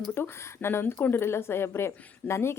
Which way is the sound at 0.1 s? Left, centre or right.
Left.